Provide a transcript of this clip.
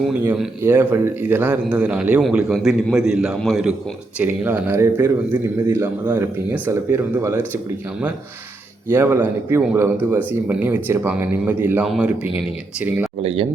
சூனியம், ஏவல் இதெல்லாம் இருந்ததுனாலே உங்களுக்கு வந்து நிம்மதி இல்லாமல் இருக்கும். சரிங்களா? நிறைய பேர் வந்து நிம்மதி இல்லாமல் தான் இருப்பீங்க. சில பேர் வந்து வளர்ச்சி பிடிக்காமல் ஏவலை அனுப்பி உங்களை வந்து வசியம் பண்ணி வச்சுருப்பாங்க. நிம்மதி இல்லாமல் இருப்பீங்க நீங்கள். சரிங்களா? உங்களை எந்த